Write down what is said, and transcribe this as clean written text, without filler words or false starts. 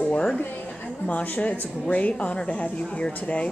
Org. Masha, it's a great honor to have you here today.